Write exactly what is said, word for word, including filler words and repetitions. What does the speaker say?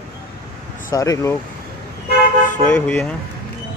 सारे लोग सोए हुए हैं।